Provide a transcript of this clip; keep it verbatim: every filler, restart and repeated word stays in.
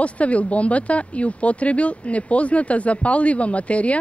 Поставил бомбата и употребил непозната запаллива материја.